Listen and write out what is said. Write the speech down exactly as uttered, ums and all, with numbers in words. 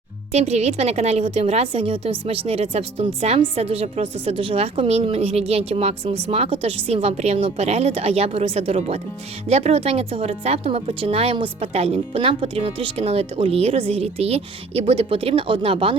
Всім привіт! Ви на каналі Готуємо Разом. Сьогодні готуємо смачний рецепт з тунцем. Все дуже просто, все дуже легко, мінімум інгредієнтів, максимум смаку, тож всім вам приємного перегляду, а я беруся до роботи. Для приготування цього рецепту ми починаємо з пательні. Нам потрібно трішки налити олії, розігріти її, і буде потрібна одна баночка.